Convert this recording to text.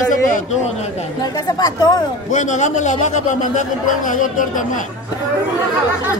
Para todo, no alcanza. No alcanza para todo. Bueno, hagamos la vaca para mandar a comprar unas dos tortas más.